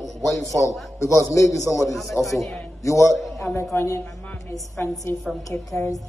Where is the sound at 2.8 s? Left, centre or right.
Left.